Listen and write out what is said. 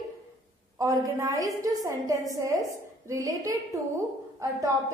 Organized sentences related to a topic.